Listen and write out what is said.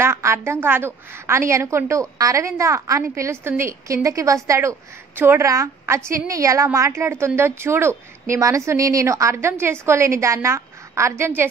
అర్థం కాదు అని అనుకుంటూ అరవింద అని పిలుస్తుంది. కిందకి వస్తాడు. చూడరా ఆ చిన్ని ఎలా మాట్లాడుతుందో చూడు, నీ మనసుని నేను అర్థం చేసుకోలేని దాన్నా, అర్థం.